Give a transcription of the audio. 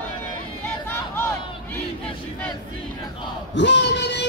خامنه.